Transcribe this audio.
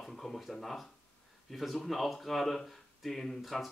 Und komme euch danach. Wir versuchen auch gerade den Transport.